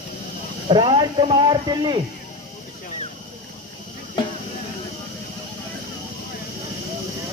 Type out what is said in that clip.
Rajkumar Delhi.